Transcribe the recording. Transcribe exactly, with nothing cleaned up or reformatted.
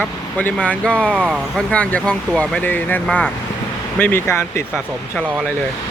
ครับปริมาณก็ค่อนข้างจะคล่องตัวไม่ได้แน่นมาก ไม่มีการติดสะสมชะลออะไรเลย